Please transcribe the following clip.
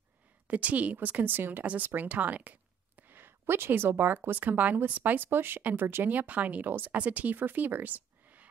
The tea was consumed as a spring tonic. Witch hazel bark was combined with spicebush and Virginia pine needles as a tea for fevers.